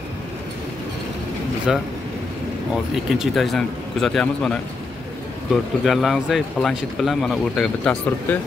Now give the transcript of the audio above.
Biza hozir ikkinchi etajdan kuzatyapmiz. Mana ko'rib turganlaringizdek, planshet bilan mana o'rtaga bittasi turibdi.